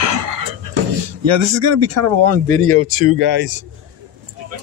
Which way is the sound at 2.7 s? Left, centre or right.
Centre.